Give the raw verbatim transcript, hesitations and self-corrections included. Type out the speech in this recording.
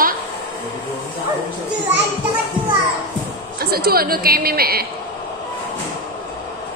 Ăn sữa chua đưa kem đi mẹ.